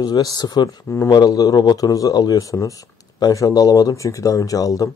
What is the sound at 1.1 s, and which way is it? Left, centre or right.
Speech, left.